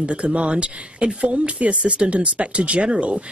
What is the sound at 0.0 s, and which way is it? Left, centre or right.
A man's voice, right.